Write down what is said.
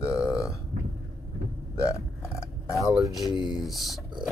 The allergies.